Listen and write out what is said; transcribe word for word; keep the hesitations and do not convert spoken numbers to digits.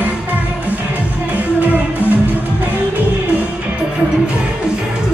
ไป ไม่เคยกลัวมันดูไม่ดีแต่คนข้างอย่างเขา